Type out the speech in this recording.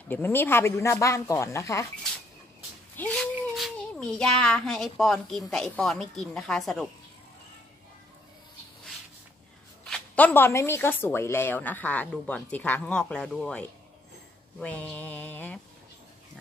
เดี๋ยวแม่มี่พาไปดูหน้าบ้านก่อนนะคะ มีหญ้าให้ไอปอนกินแต่ไอปอนไม่กินนะคะ สรุป ต้นบอนแม่มี่ก็สวยแล้วนะคะ ดูบอนสิคะงอกแล้วด้วย แวบ